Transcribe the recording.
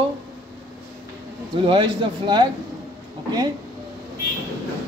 We'll hoist the flag, okay?